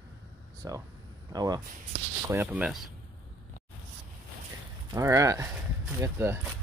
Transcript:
So, oh well, clean up a mess. All right, I got the